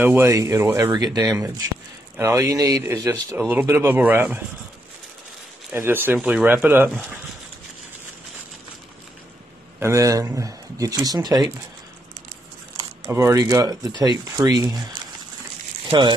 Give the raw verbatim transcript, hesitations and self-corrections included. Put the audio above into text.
No way it'll ever get damaged. And all you need is just a little bit of bubble wrap, and just simply wrap it up, and then get you some tape. I've already got the tape pre-cut.